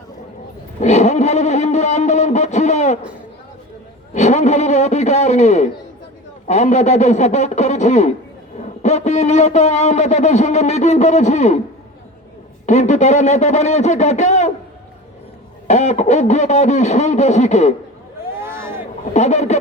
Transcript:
সংখ্যালঘু হিন্দু আন্দোলন করছিল সংখ্যালঘু অধিকার নিয়ে, আমরা তাদের সাপোর্ট করেছি, প্রতিনিয়ত আমরা তাদের সঙ্গে মিটিং করেছি, কিন্তু তারা নেতা বানিয়েছে কাকে? এক উগ্রবাদী সন্ত্রাসীকে। তাদেরকে।